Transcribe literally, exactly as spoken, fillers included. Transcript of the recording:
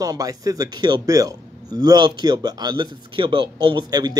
Song by S Z A, Kill Bill. Love Kill Bill. I listen to Kill Bill almost every day.